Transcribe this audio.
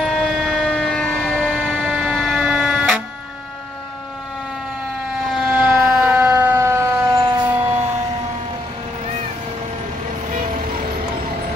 (no speech)